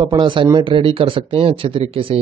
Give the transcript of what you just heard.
अपना assignment ready कर सकते हैं अच्छे तरीके से।